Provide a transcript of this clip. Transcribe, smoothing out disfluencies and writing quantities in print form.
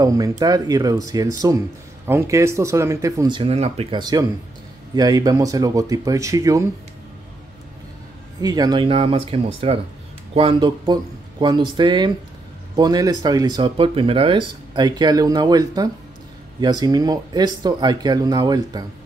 Aumentar y reducir el zoom, aunque esto solamente funciona en la aplicación. Y ahí vemos el logotipo de Zhiyun y ya no hay nada más que mostrar. Cuando usted pone el estabilizador por primera vez, hay que darle una vuelta, y asimismo esto hay que darle una vuelta.